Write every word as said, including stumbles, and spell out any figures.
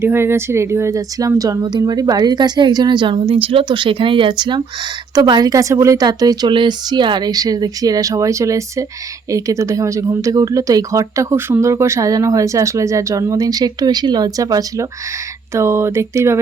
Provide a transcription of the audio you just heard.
Ready হয়ে গেছি, ready হয়ে যাচ্ছিলাম জন্মদিন বাড়ি। বাড়ির কাছে একজনের জন্মদিন ছিল, তো সেখানেই যাচ্ছিলাম। তো বাড়ির কাছে বলেই তাড়াতাড়ি চলে এসেছি। আর এসে দেখছি এরা সবাই চলে এসেছে। একে তো দেখে হচ্ছে ঘুম থেকে উঠলো। তো এই ঘরটা খুব সুন্দর করে সাজানো হয়েছে। আসলে যার জন্মদিন সে একটু বেশি লজ্জা পাচ্ছিল, তো দেখতেই পাবে।